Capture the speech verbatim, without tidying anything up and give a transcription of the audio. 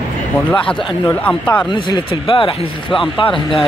ونلاحظ أنه الأمطار نزلت البارح، نزلت الأمطار هنا.